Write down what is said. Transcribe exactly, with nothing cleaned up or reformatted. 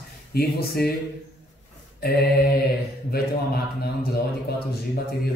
E você é, vai ter uma máquina Android quatro G, bateria.